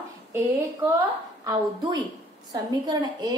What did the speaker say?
1 ଆଉ 2, ସମୀକରଣ।